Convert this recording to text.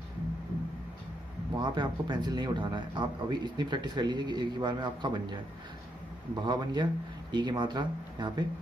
वहाँ पे आपको पेंसिल नहीं उठाना है, आप अभी इतनी प्रैक्टिस कर लीजिए कि एक ही बार में आपका बन जाए। भा बन गया, ई की मात्रा यहाँ पे।